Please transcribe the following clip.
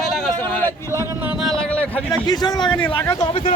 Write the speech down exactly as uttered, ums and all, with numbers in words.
লাগান না না লাগালে খাবি। এটা কৃষক লাগানি, লাগা তো অফিসের।